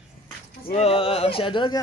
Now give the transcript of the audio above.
Wah, masih ada lagi.